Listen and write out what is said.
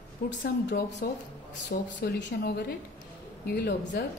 Put some drops of soap solution over it. You will observe.